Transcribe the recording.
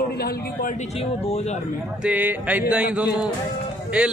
थोड़ी हल्की क्वालिटी चाहिए वो 2000 में। تے ایداں ہی تہانوں ایہہ۔